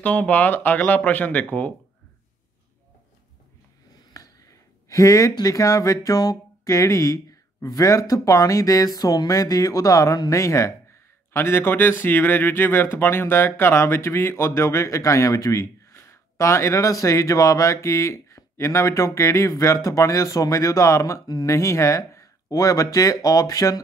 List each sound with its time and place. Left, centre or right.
0.0 s speech: centre
4.1 s a sound: left
5.5 s speech: left